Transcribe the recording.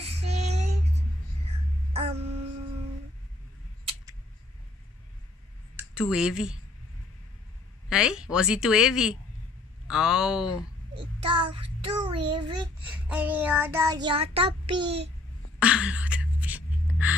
Too heavy. Hey, was it too heavy? Oh. It was too heavy and he had a lot of pee. A lot of pee.